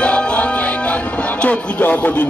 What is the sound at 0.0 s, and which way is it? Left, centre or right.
Music, centre.